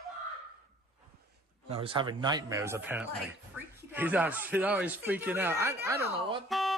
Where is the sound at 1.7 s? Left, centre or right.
Centre.